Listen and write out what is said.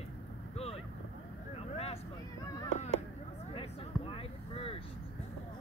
Good. Now pass, bud. Hector, wide first.